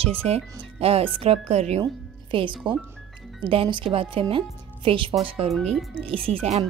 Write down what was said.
अच्छे से स्क्रब कर रही हूँ फेस को। Then उसके बाद फिर मैं फेस वॉश करूँगी इसी से।